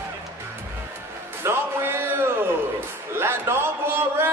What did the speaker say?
น้องวิว และน้องวอร์เร